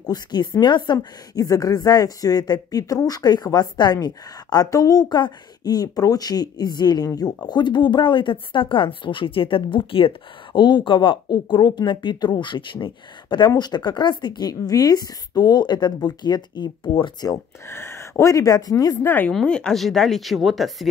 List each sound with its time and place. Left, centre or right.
0.0 s speech: left
0.9 s a woman's voice: left
10.5 s speech: left
13.6 s speech: left
14.5 s a woman's voice: left
17.6 s speech: left
19.0 s speech: left
19.3 s speech: centre